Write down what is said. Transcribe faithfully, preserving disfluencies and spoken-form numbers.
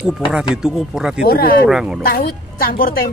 Tuku ora dituku ora dituku ora ngono. Tahu campur tempe.